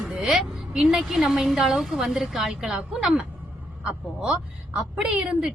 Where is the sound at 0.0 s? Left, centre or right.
Centre.